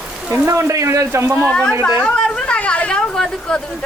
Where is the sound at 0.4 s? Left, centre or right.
Right.